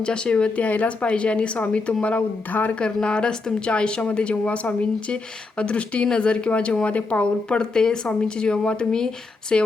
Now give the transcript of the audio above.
सेवेत यायलाच पाहिजे आणि स्वामी तुम्हाला उद्धार करणारच तुमच्या आयुष्यामध्ये. जेव्हा स्वामींची दृष्टी, नजर किंवा जेव्हा ते पाऊल पडते स्वामींची, जेव्हा तुम्ही सेवा.